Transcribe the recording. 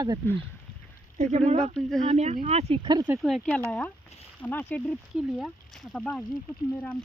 लागत नाही. त्याच्यामुळं आम्ही अशी खर्च केला या आणि अशी ड्रिप केली या. आता भाजी कोथिंबीर.